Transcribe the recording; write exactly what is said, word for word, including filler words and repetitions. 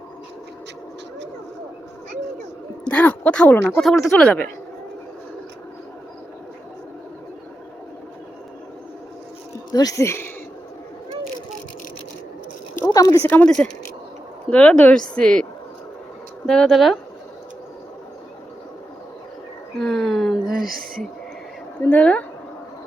দাঁড়াও, কথা বলো না, কথা বলতে চলে যাবে। ধরছি। ও কামড় দিছে, কামড় দিছে। ধরো, ধরছি। দাঁড়াও দাঁড়াও। হুম, ধরছি। তুমি ধরো।